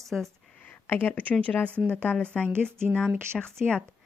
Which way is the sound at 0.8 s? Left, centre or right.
Left.